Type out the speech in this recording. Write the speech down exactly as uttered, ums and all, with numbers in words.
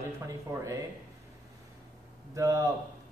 twenty-four A. The